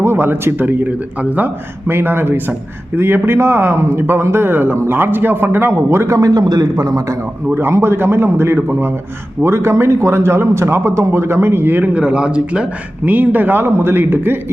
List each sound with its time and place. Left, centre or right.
0.0 s a man's voice: right
1.9 s a man's voice: right
6.1 s a man's voice: right
7.5 s a man's voice: right
9.4 s a man's voice: right
11.9 s a man's voice: centre
13.1 s a man's voice: right